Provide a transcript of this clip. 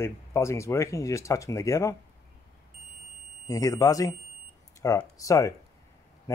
The buzzing's working, you just touch them together. You can hear the buzzing. All right, so now